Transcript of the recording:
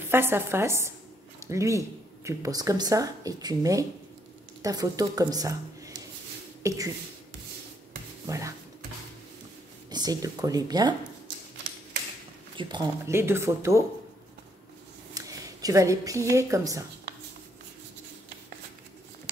Face à face, lui, tu le poses comme ça et tu mets ta photo comme ça. Et tu, voilà, essaye de coller bien. Tu prends les deux photos, tu vas les plier comme ça.